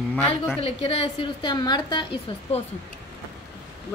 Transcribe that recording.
Algo que le quiera decir usted a Marta y su esposo.